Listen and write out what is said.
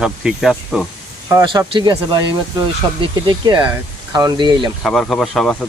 সব ঠিক আছে তো? হ্যাঁ, সব ঠিক আছে ভাই, এইমাত্র সব দেখে দেখে খাওয়ান দিয়ে এলাম। খাবার খাবার সব আছে?